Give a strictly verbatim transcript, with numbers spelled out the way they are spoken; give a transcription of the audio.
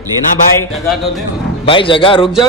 लेना भाई, जगह तो दे भाई, जगह रुक जाओ।